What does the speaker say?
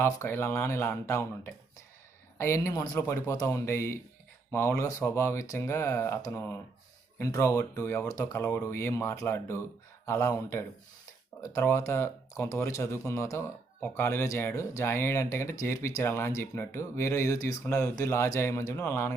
Kafka ఇలా నాన్న ఇలా అంటా ఉండుంటాయి. అవన్నీ మనసులో పడిపోతూ ఉండేవి. మామూలుగా స్వభావికంగా అతను ఇంట్రోవర్టు, ఎవరితో కలవడు, ఏం మాట్లాడడు, అలా ఉంటాడు. తర్వాత కొంతవరకు చదువుకున్న తర్వాత ఒక కాలేజీలో జాయిన్ అయ్యాడు. జాయిన్ అయ్యాడు అంటే కంటే చేర్పించారు వాళ్ళ నాన్న చెప్పినట్టు. వేరే ఏదో తీసుకుంటే అది వద్దు, లా చేయమని చెప్పి వాళ్ళ నాన్న.